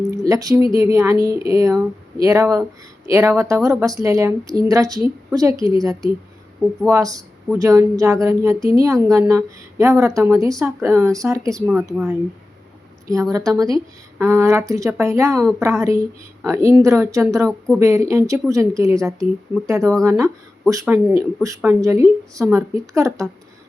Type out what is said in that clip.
लक्ष्मी देवी आणि ऐरावतावर बसलेल्या इंद्राची पूजा केली जाते. उपवास, पूजन, जागरण ह्या तिन्ही अंगांना या व्रतामध्ये सारखेच महत्त्व आहे. या व्रतामध्ये रात्रीच्या पहिल्या प्रहारी इंद्र, चंद्र, कुबेर यांचे पूजन केले जाते. मग त्या दोघांना पुष्पांजली समर्पित करतात.